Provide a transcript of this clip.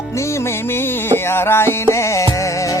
นี้ไม่มีอะไรแน่